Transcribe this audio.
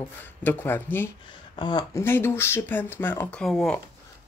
Dokładniej. A najdłuższy pęd ma około